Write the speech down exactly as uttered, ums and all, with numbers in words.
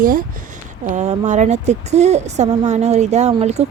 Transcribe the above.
மரணத்துக்கு சமமான ஒரு இதாக அவங்களுக்கு.